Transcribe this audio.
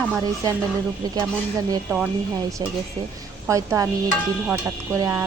আমার এই স্যান্ডেলের উপরে কেমন জানি একটা অনীহা এসে গেছে। হয়তো আমি একদিন হঠাৎ করে আর